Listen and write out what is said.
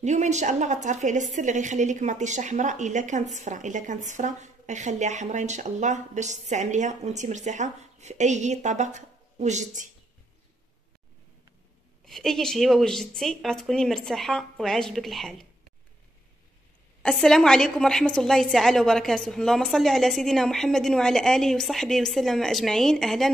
اليوم ان شاء الله غتعرفي على السر اللي غيخلي لك مطيشه حمراء الا كانت صفراء، الا كانت صفراء غيخليها حمراء ان شاء الله باش تستعمليها وانت مرتاحة في اي طبق وجدتي، في اي شهيوه وجدتي غتكوني مرتاحة وعاجبك الحال. السلام عليكم ورحمة الله تعالى وبركاته. اللهم صل على سيدنا محمد وعلى آله وصحبه وسلم أجمعين. أهلا.